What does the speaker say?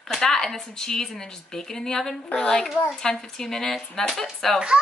Put that and then some cheese and then just bake it in the oven for like 10-15 minutes and that's it. So.